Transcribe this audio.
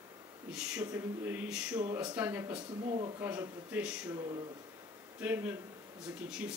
І що остання постанова каже про те, що термін закінчився.